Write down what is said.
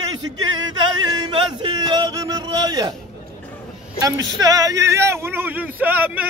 Isgida Imaziɣen ṛṛaya. Amecta-yi awen ujensa